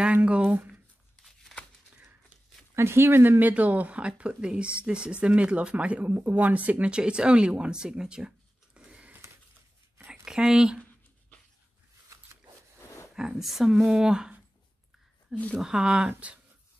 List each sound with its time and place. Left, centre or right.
0.0 s a sound: right
2.7 s speech: right; by 8.3 s centre
8.7 s a sound: right
10.2 s speech: centre
13.1 s a woman's voice: centre
16.1 s speech: right